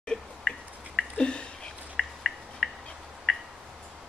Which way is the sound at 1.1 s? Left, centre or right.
Centre.